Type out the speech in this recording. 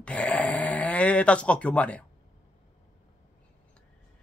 대다수가 교만해요.